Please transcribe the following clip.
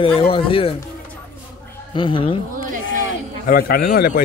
Le dejó así, ve. A la carne no le puede.